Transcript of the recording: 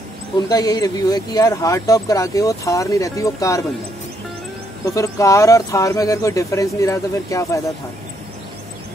उनका यही रिव्यू है कि यार हार्ड टॉप करा के वो थार नहीं रहती, वो कार बन जाती है। तो फिर कार और थार में अगर कोई डिफरेंस नहीं रहा तो फिर क्या फ़ायदा थार का।